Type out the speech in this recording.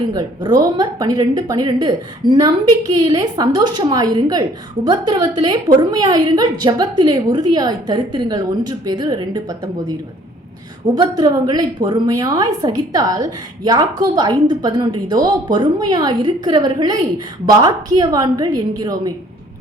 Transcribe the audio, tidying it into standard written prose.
ரோமர் 12:12, நம்பிக்கையிலே சந்தோஷமாயிருங்கள், உபத்திரவத்திலே பொறுமையாயிருங்கள், ஜெபத்திலே உறுதியாய் தரித்திருங்கள். 1 பேதுரு 2:19-20. உபத்திரவங்களை பொறுமையாய் சகித்தால் யாக்கோபு 5:11, இதோ பொறுமையாய் இருக்கிறவர்களை பாக்கியவான்கள் என்கிறோமே.